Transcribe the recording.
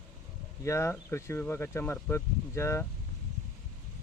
या कृषी विभागाच्या मार्फत ज्या.